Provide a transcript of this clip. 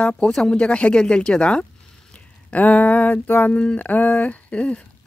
보상 문제가 해결될지어다. 또한.